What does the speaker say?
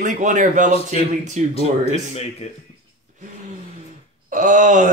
Link 1 Airbellum, Chain Link 2 Gorz. Didn't make it. Oh,